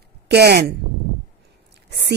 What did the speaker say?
Can.